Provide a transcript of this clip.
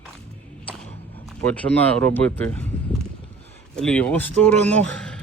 Починаю робити ліву сторону.